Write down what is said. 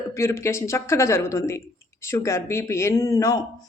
Purification చక్కగా జరుగుతుంది. Sugar, BP ఎన్నో.